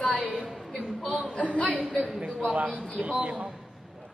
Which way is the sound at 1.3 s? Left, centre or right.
Left.